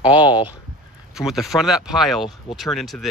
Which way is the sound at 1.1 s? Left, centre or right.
Centre.